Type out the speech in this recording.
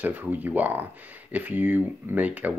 Of who you are. If you make a